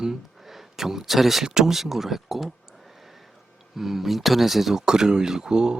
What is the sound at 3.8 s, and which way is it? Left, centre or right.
Speech, centre.